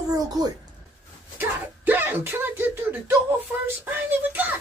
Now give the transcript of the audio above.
Real quick. God damn, can I get through the door first? I ain't even got.